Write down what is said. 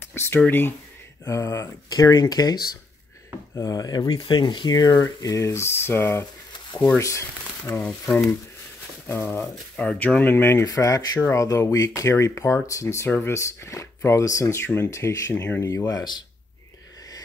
Sturdy carrying case. Everything here is, of course, from our German manufacturer, although we carry parts and service for all this instrumentation here in the U.S.